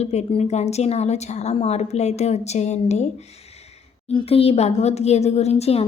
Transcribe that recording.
పెట్టిన కాంచి నాలో చాలా మార్పులు అయితే వచ్చాయండి. ఇంకా ఈ భగవద్గీత గురించి.